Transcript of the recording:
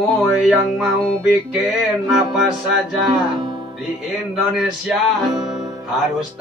Yang mau bikin apa saja di Indonesia harus.